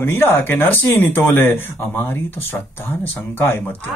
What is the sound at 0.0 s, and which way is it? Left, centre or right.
A man's voice, left.